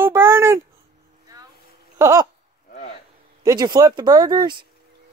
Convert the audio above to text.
Burning? No. Did you flip the burgers?